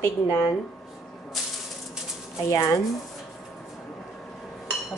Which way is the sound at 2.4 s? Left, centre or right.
Left.